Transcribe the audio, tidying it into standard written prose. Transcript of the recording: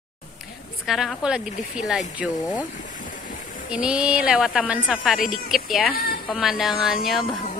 Sekarang aku lagi di Villaggio. Ini lewat taman safari dikit ya. Pemandangannya bagus.